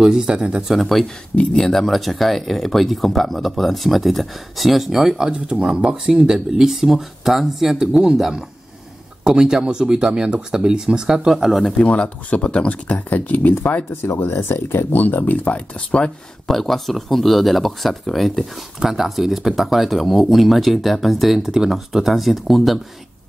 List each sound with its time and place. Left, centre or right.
0.0 s speech: centre
0.7 s speech: centre
11.8 s speech: left
13.1 s speech: left
14.1 s speech: left
16.4 s speech: centre